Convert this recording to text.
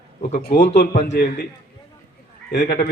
ఒక గోల్తో పనిచేయండి. ఎందుకంటే.